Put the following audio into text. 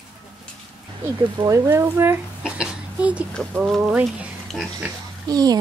You good boy, Wilbur. You good boy. Yeah.